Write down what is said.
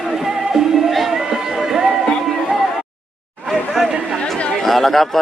เอาละครับ